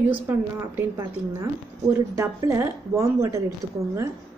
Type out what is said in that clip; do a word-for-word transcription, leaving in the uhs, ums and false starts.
Use பண்ணலாம் அப்படின்னு பார்த்தீங்கன்னா, ஒரு டப்பில் வார்ம் வாட்டர் எடுத்துக்கோங்க.